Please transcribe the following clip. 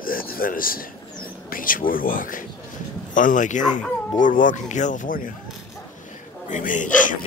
That the Venice Beach Boardwalk, unlike any boardwalk in California, remains unique.